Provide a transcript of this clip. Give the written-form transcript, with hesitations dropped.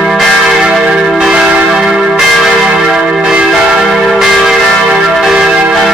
(no speech)